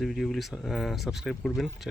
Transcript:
ভিডিওগুলি সাবস্ক্রাইব করবেন।